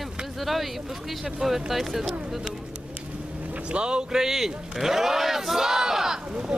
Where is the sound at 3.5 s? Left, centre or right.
Right.